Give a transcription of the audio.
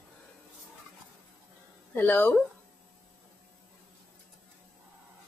Hello?